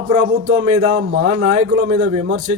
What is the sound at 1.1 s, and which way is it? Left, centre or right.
Speech, right.